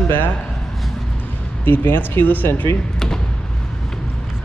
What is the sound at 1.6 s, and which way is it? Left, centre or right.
Speech, left.